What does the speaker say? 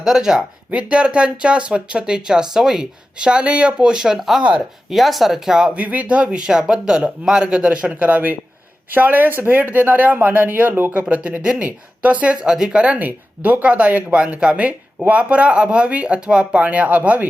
दर्जा, विद्यार्थ्यांच्या स्वच्छतेच्या सवयी, शालेय पोषण आहार यासारख्या विविध विषयाबद्दल मार्गदर्शन करावे. शाळेस भेट देणाऱ्या माननीय लोकप्रतिनिधींनी तसेच अधिकाऱ्यांनी धोकादायक बांधकामे, वापराअभावी अथवा पाण्याअभावी.